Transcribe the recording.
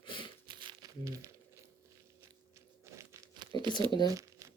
여기서 그냥.